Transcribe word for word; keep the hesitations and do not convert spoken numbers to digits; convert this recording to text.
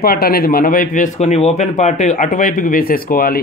Part అనేది మన వైపు వేసుకొని ఓపెన్ పార్ట్ అటువైపుకి వేసేసుకోవాలి.